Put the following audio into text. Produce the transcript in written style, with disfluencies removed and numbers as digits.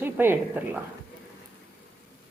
இப்போ எடுத்துடலாம்.